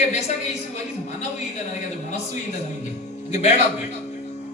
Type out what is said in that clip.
ಬೆಸಗೈಸುವಲ್ಲಿ ಮನವೂ ಇಲ್ಲ ನನಗೆ, ಅದು ಮನಸ್ಸು ಇಲ್ಲ ನನಗೆ, ನನಗೆ ಬೇಡ ಅದು.